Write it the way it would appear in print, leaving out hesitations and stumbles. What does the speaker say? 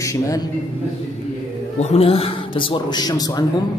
الشمال، وهنا تزور الشمس عنهم.